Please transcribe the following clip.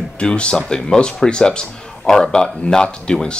Do something. Most precepts are about not doing